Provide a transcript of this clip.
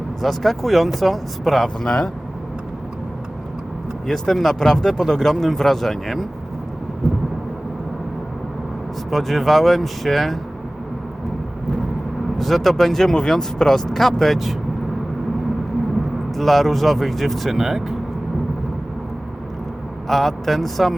Zaskakująco sprawne. Jestem naprawdę pod ogromnym wrażeniem. Spodziewałem się, że to będzie, mówiąc wprost, kapeć dla różowych dziewczynek, a ten samochód